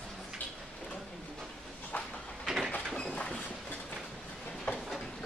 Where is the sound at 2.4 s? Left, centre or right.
Centre.